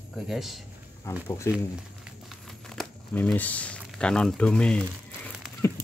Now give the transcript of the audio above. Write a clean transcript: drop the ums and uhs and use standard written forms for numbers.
Oke guys, unboxing mimis Canon Dome.